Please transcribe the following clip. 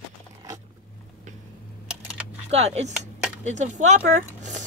God, it's a flopper.